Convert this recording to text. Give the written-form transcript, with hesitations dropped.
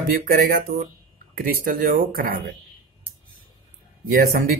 Beep करेगा तो crystal जो है वो खराब है। ये SMD।